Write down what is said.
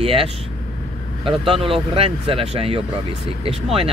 Mert a tanulók rendszeresen jobbra viszik, és majdnem.